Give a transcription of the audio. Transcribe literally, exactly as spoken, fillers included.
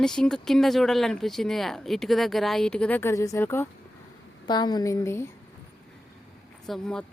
Shrink కింద చూడాలనిపించింది ఇటుక దగ్గర. ఇటుక దగ్గర చూసారుకో పాము ఉన్నింది. సో మొత్తం.